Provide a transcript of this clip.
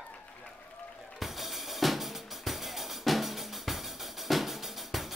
Yeah.